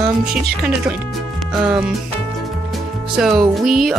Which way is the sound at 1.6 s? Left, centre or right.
Centre.